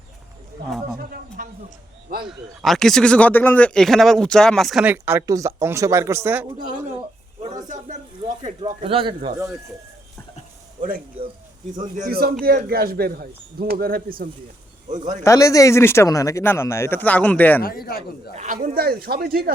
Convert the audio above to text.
আর কিছু কিছু ঘর দেখলাম যে এখানে আবার উঁচা, মাঝখানে আরেকটু অংশ বাইর করছে। ওটা হচ্ছে আপনার রকেট, রকেট। রকেট ঘর। ওটা পিছন দিয়ে। পিছন দিয়ে গ্যাস বের হয়, ধুমো বের হয় পিছন দিয়ে। ওই ঘরে। তাহলে যে এই জিনিসটা মনে হয় নাকি? না না না, এটা তো আগুন দেন। এটা আগুন যায়। আগুন দেয়, সবই ঠিক।